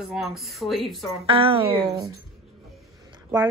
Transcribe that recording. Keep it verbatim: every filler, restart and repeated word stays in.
Long sleeve, so I'm confused. Oh. Why?